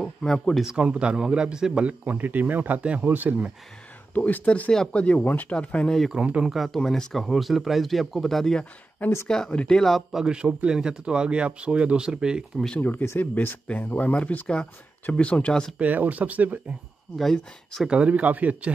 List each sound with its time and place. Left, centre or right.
0.0 s speech: centre
0.7 s speech: centre
1.9 s speech: right
4.1 s speech: left
5.2 s speech: left
5.5 s speech: centre
6.1 s speech: centre
6.5 s speech: centre
9.0 s speech: left; by 10.0 s centre
10.1 s speech: centre
12.7 s speech: left; by 15.7 s centre
15.8 s speech: right
17.2 s speech: centre
17.8 s speech: centre